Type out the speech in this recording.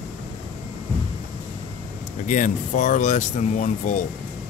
Again, far less than 1 volt.